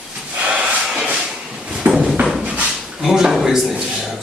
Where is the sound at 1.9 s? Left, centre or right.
Centre.